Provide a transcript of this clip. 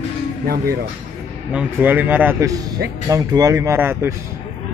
Yang piro? 62500. Eh? 62500.